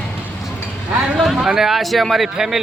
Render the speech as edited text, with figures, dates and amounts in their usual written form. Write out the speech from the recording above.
અને આ છે અમારી ફેમિલી.